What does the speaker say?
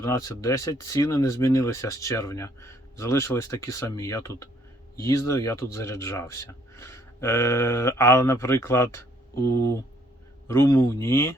14,10. Ціни не змінилися з червня. Залишились такі самі. Я тут їздив, я тут заряджався. А, наприклад, у Румунії.